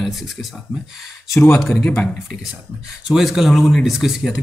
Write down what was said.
Analysis के साथ में। शुरुआत करेंगे बैंक निफ्टी के साथ में। सो गाइस, कल हम लोगों ने डिस्कस किया था।